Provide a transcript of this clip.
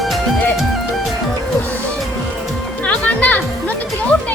আমার না নদী থেকে উঠতে।